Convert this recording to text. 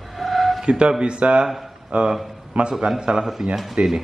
Kita bisa masukkan salah satunya seperti ini.